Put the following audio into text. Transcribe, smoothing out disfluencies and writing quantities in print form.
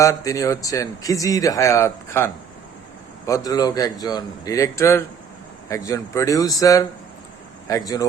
তিনি হচ্ছেন খিজির হায়াত খান। ভদ্রলোক একজন ডিরেক্টর, একজন প্রডিউসার, একজন।